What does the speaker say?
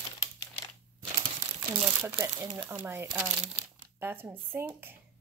I'm going to put that in on my bathroom sink.